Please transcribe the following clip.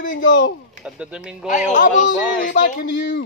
Domingo. Santo Domingo. I believe I can you.